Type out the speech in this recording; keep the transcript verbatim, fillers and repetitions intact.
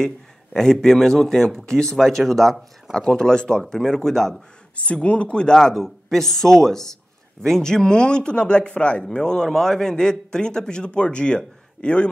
R P ao mesmo tempo, que isso vai te ajudar a controlar o estoque. Primeiro cuidado. Segundo cuidado, pessoas. Vendi muito na Black Friday. Meu normal é vender trinta pedidos por dia. Eu e